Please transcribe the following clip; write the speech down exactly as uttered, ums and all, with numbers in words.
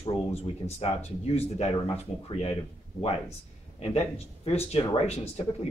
Rules, we can start to use the data in much more creative ways. And that first generation is typically